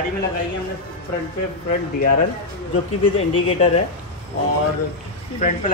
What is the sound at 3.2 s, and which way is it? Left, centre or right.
Speech, centre.